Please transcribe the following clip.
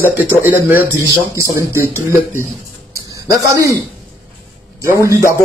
Le pétrole et les meilleurs dirigeants qui sont venus détruire le pays. Mes familles, je vais vous lire d'abord.